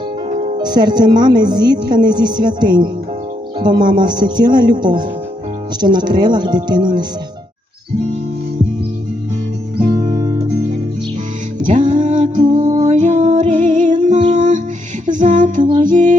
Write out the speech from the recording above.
Серце мами зіткане зі святинь, бо мама всеціла любов, що на крилах дитину несе. Дякую, рідна, за твої.